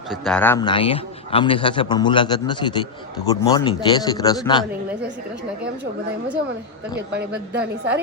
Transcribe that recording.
સીતારામના અહીંયા આમની સાથે પણ મુલાકાત નથી થઈ, તો ગુડ મોર્નિંગ, જય શ્રી કૃષ્ણ. મોર્નિંગ ને જય શ્રી કૃષ્ણ. કેમ છો બધા? મજામાં ને? તબિયત પાણી બધાની સારી?